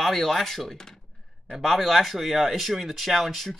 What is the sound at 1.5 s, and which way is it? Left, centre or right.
Speech, centre.